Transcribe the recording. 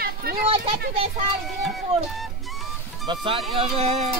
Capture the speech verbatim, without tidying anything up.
नहीं वो चाची दे साड़ी दिए पोड़। बस साड़ी अबे।